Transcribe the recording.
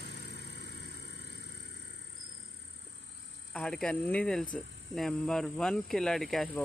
ఆడికి అన్నీ తెలుసు. నెంబర్ 1 కిలాడి క్యాష్ బాబు.